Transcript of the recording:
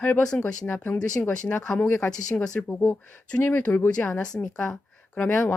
헐벗은 것이나 병드신 것이나 감옥에 갇히신 것을 보고 주님을 돌보지 않았습니까? 그러면